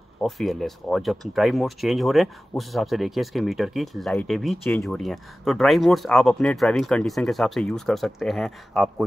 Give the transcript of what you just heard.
और फियरलेस। और जब drive modes change हो रहे हैं उस हिसाब से देखिए इसके मीटर की लाइटें भी चेंज हो रही हैं। तो ड्राइव मोड्स आप अपने ड्राइविंग कंडीशन के हिसाब से यूज़ कर सकते हैं। आपको।